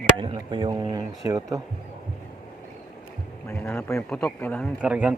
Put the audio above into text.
Mahina na po yung CO2. Mahina na po yung putok. Kailangan kargahan.